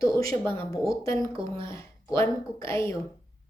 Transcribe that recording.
Tuo siya ba nga buotan ko nga kuan ko kaayo.